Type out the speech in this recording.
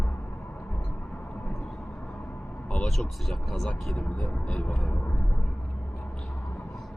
Hava çok sıcak. Kazak giydim bir de. Eyvah eyvah.